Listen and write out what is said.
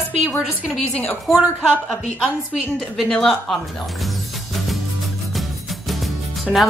Recipe, we're just gonna be using a 1/4 cup of the unsweetened vanilla almond milk. So now